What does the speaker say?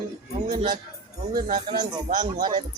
ของเงินมากำลังสิวางหัวได้